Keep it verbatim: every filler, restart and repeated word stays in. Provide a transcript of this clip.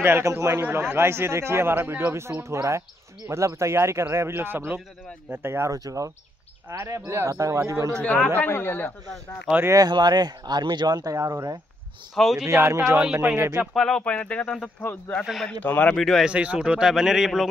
Welcome to my new blog guys. ये देखिए हमारा वीडियो अभी शूट हो रहा है, मतलब तैयारी कर रहे हैं अभी लोग सब लोग। मैं तैयार हो चुका हूँ, अरे आतंकवादी बन चुका हूँ मैं। और ये हमारे आर्मी जवान तैयार हो रहे हैं, फौजी भी आर्मी जवान बनेंगे अभी। चप्पल और पहना देखा तो आतंकवादी। तो हमारा वीडियो ऐसे ही शूट होता है, बने रहिए ब्लॉग।